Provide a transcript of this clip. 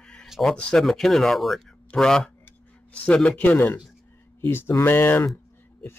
I want the Seb McKinnon artwork, bruh. Seb McKinnon. He's the man. If